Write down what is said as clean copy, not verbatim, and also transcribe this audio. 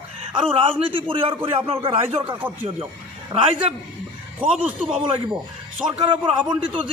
আৰু ৰাজনীতি পৰিহাৰ কৰি আপোনালোকে ৰাইজৰ কাষত থিয় দিয়ক। ৰাইজে খোৱা বস্তু পাব লাগিব। চৰকাৰৰ পৰা আবণ্টিত।